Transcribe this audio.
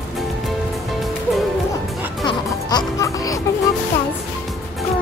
Lihat guys.